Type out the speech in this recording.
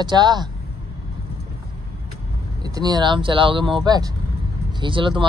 अच्छा इतनी आराम चलाओगे मोपेड, खींच लो तुम्हारा।